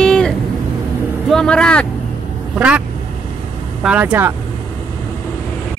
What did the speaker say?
Dua merak. Merak. Pala ja.